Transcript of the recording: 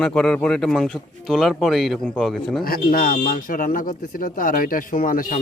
করার পরে এটা মাংস তোলার পরে এইরকম পাওয়া গেছে না? হ্যাঁ, না, মাংস রান্না করতেছিল তো, আর ওইটা সমানে।